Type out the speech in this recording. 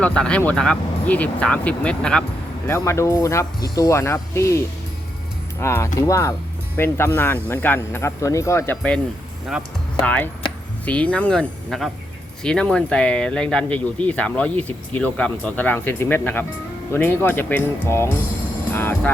เราตัดให้หมดนะครับ 20-30 เมตรนะครับ แล้วมาดูนะครับอีกตัวนะครับที่ ถือว่าเป็นตำนานเหมือนกันนะครับ ตัวนี้ก็จะเป็นนะครับสายสีน้ำเงินนะครับ สีน้ำเงินแต่แรงดันจะอยู่ที่ 320 กิโลกรัมต่อตารางเซนติเมตรนะครับ ตัวนี้ก็จะเป็นของ